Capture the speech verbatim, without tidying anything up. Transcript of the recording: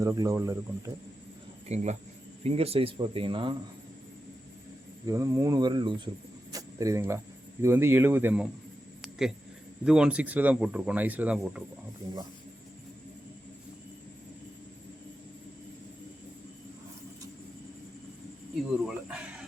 அளவுக்கு லெவலில் இருக்குன்ட்டு, ஓகேங்களா? ஃபிங்கர் சைஸ் பார்த்தீங்கன்னா இது வந்து மூணு விரல் லூஸ் இருக்கும், தெரியுதுங்களா? இது வந்து எழுபது எம்எம். ஓகே, இது ஒன் சிக்ஸில் தான் போட்டிருக்கோம், நைஸில் தான் போட்டிருக்கோம், ஓகேங்களா? இது ஒரு வலை.